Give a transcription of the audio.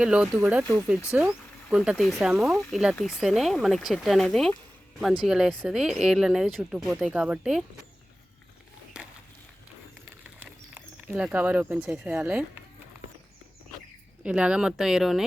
లోతు కూడా 2 ఫీట్స్ గుంట తీసాము. ఇలా తీస్తేనే మనకి చెట్టు అనేది మంచిగా లేస్తుంది, ఏర్లు అనేది చుట్టుపోతాయి కాబట్టి. ఇలా కవర్ ఓపెన్ చేసేయాలి. ఇలాగ మొత్తం ఎరువుని.